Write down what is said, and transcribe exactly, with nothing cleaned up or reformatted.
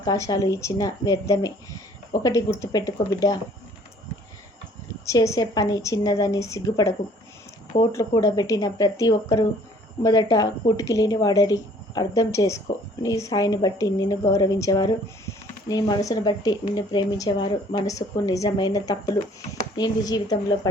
అవకాశాలు ఇచ్చినా వ్యర్థమే. ఒకటి గుర్తుపెట్టుకో బిడ్డ, చేసే పని చిన్నదని సిగ్గుపడకు. కోట్లు కూడబెట్టిన ప్రతి ఒక్కరూ మొదట కూటికి లేని వాడని అర్థం చేసుకో. నీ స్థాయిని బట్టి నిన్ను గౌరవించేవారు, నీ మనసును బట్టి నిన్ను ప్రేమించేవారు మనసుకు నిజమైన తప్పులు నీ జీవితంలో.